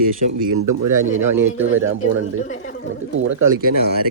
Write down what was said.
ശേഷം വീണ്ടും ഒരു അനിയനോ അനിയത്തോ വരാൻ പോണുണ്ട്. എനിക്ക് കൂടെ കളിക്കാൻ ആരെ.